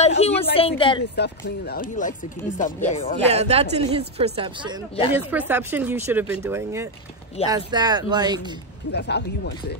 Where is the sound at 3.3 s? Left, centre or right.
Right.